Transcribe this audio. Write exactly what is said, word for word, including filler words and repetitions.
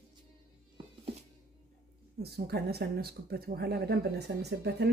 እሱን ከነሰነስኩበት በኋላ በደንብ ነሰንስበትና።